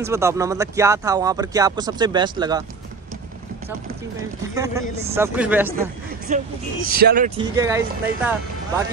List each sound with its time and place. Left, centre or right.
0.0 s speech: centre
5.0 s speech: centre
6.3 s speech: right
7.3 s speech: centre